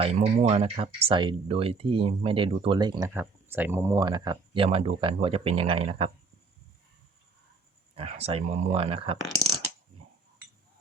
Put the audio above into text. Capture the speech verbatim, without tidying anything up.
มั่วๆนะครับ ใส่โดยที่ไม่ได้ดูตัวเลขนะครับ ใส่มั่วๆนะครับเดี๋ยวมาดูกันว่าจะเป็นยังไงนะครับ ใส่มั่วๆนะครับ